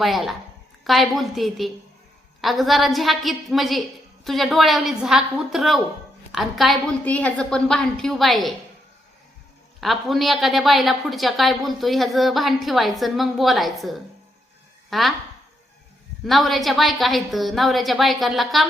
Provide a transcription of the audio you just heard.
बायाला काय बोलते ते. अगं जरा झाकीत म्हणजे तुझ्या डोळ्यावली झाक उतरव आणि काय बोलते ह्याचं पण भान ठेव बाये. आपण एखाद्या बाईला पुढच्या काय बोलतोय ह्याचं भान ठेवायचं आणि मग बोलायचं. हा, नवऱ्याच्या बायका आहेत, नवऱ्याच्या बायकांना काम.